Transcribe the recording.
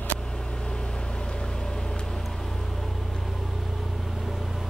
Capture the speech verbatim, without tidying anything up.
(no speech)